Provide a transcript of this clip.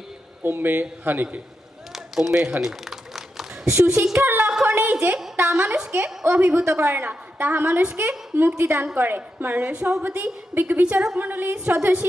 উম্মে হানিকে। উম্মে হানি। সুশিক্ষার লক্ষণ এই যে তা মানুষকে অভিভূত করে না, তাহা মানুষকে মুক্তিদান করে। মাননীয় সভাপতি, বিজ্ঞ বিচারক মণ্ডলী, শ্রদ্ধেয়।